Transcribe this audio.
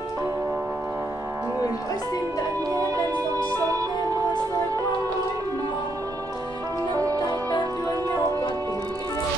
Người hỡi xin đợi nhé bên dòng sông nghe mưa rơi qua lối mòn, nắm tay ta đưa nhau qua tình yêu.